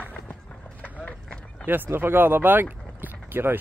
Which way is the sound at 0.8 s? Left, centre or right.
Centre.